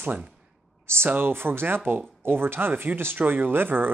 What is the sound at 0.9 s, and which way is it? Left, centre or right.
Speech, right.